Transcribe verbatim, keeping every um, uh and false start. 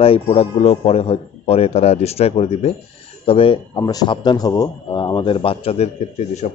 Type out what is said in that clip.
এই প্রোডাক্টগুলো পরে হয় পরে তারা ডিস্ট্রয় করে দিবে। তবে আমরা সাবধান হব আমাদের বাচ্চাদের ক্ষেত্রে যেসব।